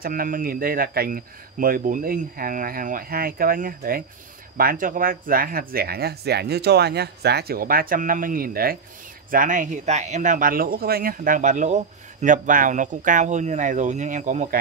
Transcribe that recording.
350.000. Đây là cành 14 inch, hàng là hàng ngoại 2 các bác nhé. Đấy, bán cho các bác giá hạt rẻ nhá, rẻ như cho nhá, giá chỉ có 350.000 đấy. Giá này hiện tại em đang bán lỗ các bác nhá, đang bán lỗ, nhập vào nó cũng cao hơn như này rồi, nhưng em có một cái.